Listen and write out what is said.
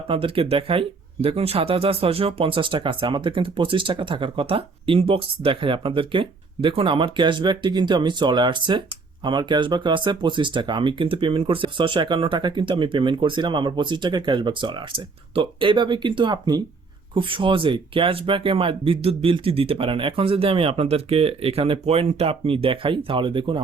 আপনাদেরকে দেখাই, দেখুন ৭,৬৫০ টাকা আছে, আমাদের কিন্তু ২৫ টাকা থাকার কথা। ইনবক্স দেখাই আপনাদেরকে, দেখুন আমার ক্যাশব্যাকটি কিন্তু আমি চলে আসছে, আমার ক্যাশব্যাক আছে ২৫ টাকা। আমি কিন্তু পেমেন্ট করছি ৬৫১ টাকা, কিন্তু আমি পেমেন্ট করছিলাম, আমার ২৫ টাকা ক্যাশব্যাক চলে আসছে। তো এইভাবে কিন্তু আপনি খুব সহজেই ক্যাশব্যাকে বিদ্যুৎ বিলটি দিতে পারেন। এখন যদি আমি আপনাদেরকে এখানে পয়েন্টটা আপনি দেখাই, তাহলে দেখুন।